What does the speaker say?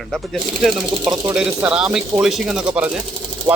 അപ്പോൾ ജസ്റ്റ് നമുക്ക് പുറത്തൂടെ ഒരു സെറാമിക് പോളിഷിംഗ് എന്നൊക്കെ പറഞ്ഞ്.